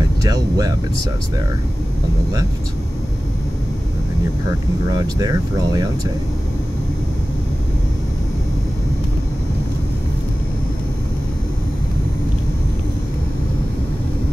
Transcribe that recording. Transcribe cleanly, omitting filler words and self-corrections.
Del Webb, it says there on the left. And then your parking garage there for Aliante.